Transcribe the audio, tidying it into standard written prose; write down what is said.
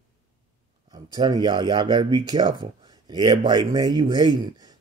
I'm telling y'all, y'all got to be careful. And everybody, man, you hating.